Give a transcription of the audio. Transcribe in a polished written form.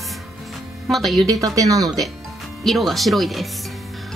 まだ茹でたてなので色が白いです。